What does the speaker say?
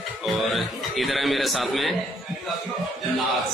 और इधर है मेरे साथ में नाथ।